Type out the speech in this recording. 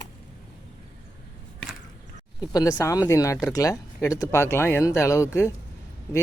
இப்போ இந்த சாமந்தி நாட்டுக்குள்ள எடுத்து பார்க்கலாம் எந்த அளவுக்கு.